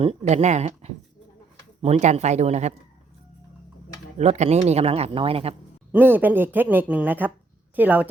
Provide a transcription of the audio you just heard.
เดินหน้านะครับ หมุนจานไฟดูนะครับ รถคันนี้มีกำลังอัดน้อยนะครับ นี่เป็นอีกเทคนิคหนึ่งนะครับ ที่เรา